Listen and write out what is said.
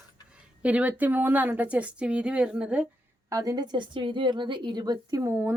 23 ആണ് കേട്ടോ ചെസ്റ്റ് വീതി വരുന്നത്. അതിന്റെ ചെസ്റ്റ് വീതി വരുന്നത് 23.